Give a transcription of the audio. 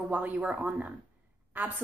While you are on them. Absolutely.